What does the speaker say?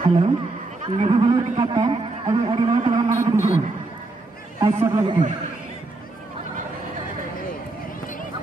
Hello, navy blue captain अभी अड़ी लगे लगे मारे हिजुआ। टाइट शॉट लगे।